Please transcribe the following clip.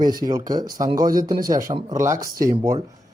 പേശികൾക്ക് സങ്കോചത്തിന് ശേഷം റിലാക്സ് ചെയ്യുമ്പോൾ.